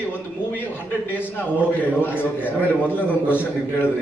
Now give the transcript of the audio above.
ಒಂದು movie 100 days ನ. Okay. ಆಮೇಲೆ ಮೊದಲನೇದೊಂದು ಕ್ವಶನ್ ನೀವು ಕೇಳಿದ್ರಿ.